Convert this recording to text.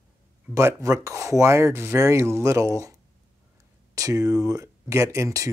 but required very little to get into